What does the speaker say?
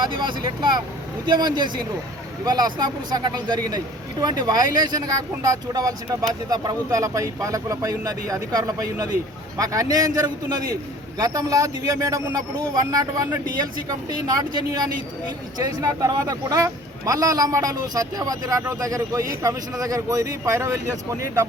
ఆదివాసులు ఎట్లా ఉద్యమం చేసిండ్రు, ఇవాళ హస్నాపూర్ సంఘటనలు జరిగినాయి. ఇటువంటి వయలేషన్ కాకుండా చూడవలసిన బాధ్యత ప్రభుత్వాలపై, పాలకులపై ఉన్నది, అధికారులపై ఉన్నది. మాకు అన్యాయం జరుగుతున్నది. గతంలో దివ్య మేడం ఉన్నప్పుడు 101 DLC committee not genuine అని చేసిన తర్వాత కూడా మళ్ళా లంబాడాలు సత్యవతి రాఠోడ్ దగ్గరికి పోయి, కమిషనర్ దగ్గరికి పోయి పైరవీలు చేసుకొని డబ్బు.